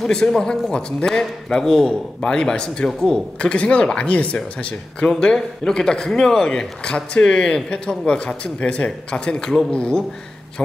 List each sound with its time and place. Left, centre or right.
0.3 s speech: centre